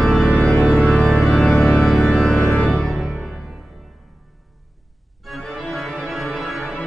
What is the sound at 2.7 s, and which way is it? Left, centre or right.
Music, centre.